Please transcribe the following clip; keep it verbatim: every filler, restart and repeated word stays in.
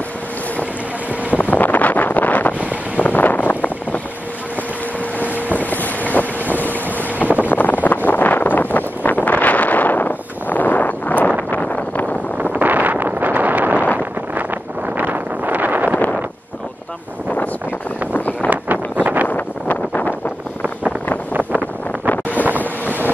А вот там спит уже вовсю.